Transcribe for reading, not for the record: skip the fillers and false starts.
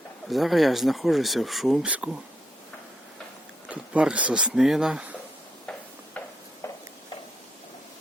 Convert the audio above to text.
Зараз я знаходжуся в Шумську. Тут парк Соснина.